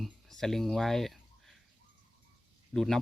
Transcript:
สลิงไว้ ดูดน้ำ